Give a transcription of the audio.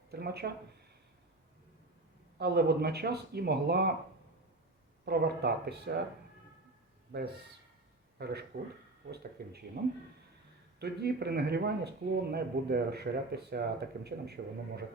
Тримача, але водночас і могла провертатися без перешкод ось таким чином. Тоді при нагріванні скло не буде розширятися таким чином, що воно може.